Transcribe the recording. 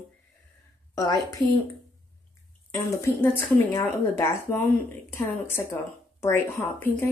A light pink, and the pink that's coming out of the bath bomb, it kind of looks like a bright hot pink, I